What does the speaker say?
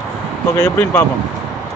Okay, எப்படின்னு பார்ப்போம்.